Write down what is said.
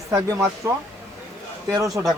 থাকবে মাত্র 1300 টাকা।